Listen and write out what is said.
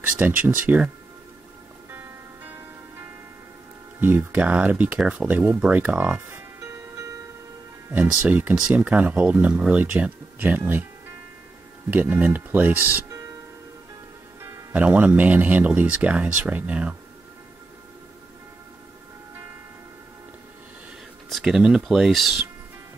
Extensions here. You've got to be careful. They will break off. And so you can see I'm kind of holding them really gently, getting them into place. I don't want to manhandle these guys right now. Let's get them into place.